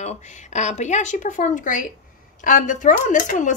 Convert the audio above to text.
But yeah, she performed great. The throw on this one was